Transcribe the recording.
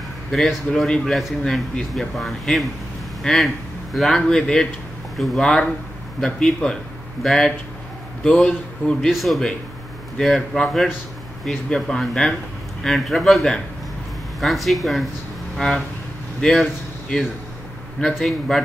Grace, glory, blessings and peace be upon him, and along with it to warn the people that those who disobey their prophets, peace be upon them, and trouble them, consequence of theirs is nothing but